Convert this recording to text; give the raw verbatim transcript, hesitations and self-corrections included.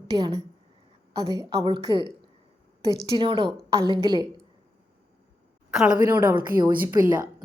കുട്ടിയാണ്. അതെ, അവൾക്ക് തെറ്റിനോടോ അല്ലെങ്കിൽ കളവിനോടോ അവൾക്ക് യോജിപ്പില്ല.